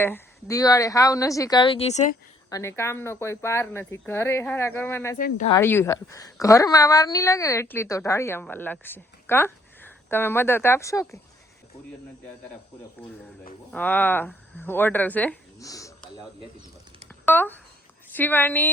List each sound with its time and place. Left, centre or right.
0.0 s a woman's voice: centre
2.5 s a woman's voice: centre
5.1 s speech: left
5.5 s a woman's voice: centre
13.7 s a woman's voice: centre
17.2 s a woman's voice: centre